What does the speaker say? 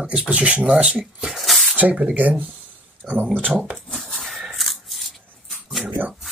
It's positioned nicely. Tape it again along the top. There we are.